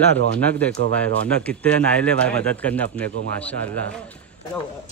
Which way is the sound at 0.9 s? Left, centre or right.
Centre.